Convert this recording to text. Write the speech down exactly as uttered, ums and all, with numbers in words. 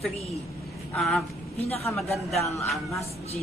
Three, uh, pinakamagandang uh, masjid.